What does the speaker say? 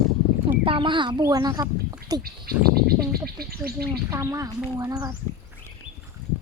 หลวงตามหาบัวนะครับกุฏิ เป็นกุฏิเจดีย์หลวงตามหาบัวนะครับ